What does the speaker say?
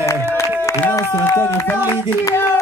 Il nostro Antonio Falliti.